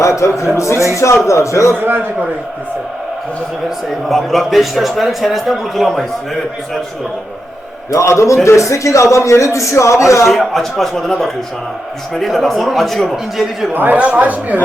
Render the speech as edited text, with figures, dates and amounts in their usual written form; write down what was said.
Ha tabii kırmızı için çağırdılar canım. Kırmızı verecek oraya gittiyse. Kırmızı verirse eyvah. Bak Burak Beşiktaşların çenesinden kurtulamayız. Evet bu sefer şey olacak bak. Ya adamın destek eli adam yere düşüyor abi ya. Abi şeyi açıp açmadığına bakıyor şu an ha. Düşme değil de baksana Onu açıyor mu? İnceleyecek onu. Hayır abi açmıyor.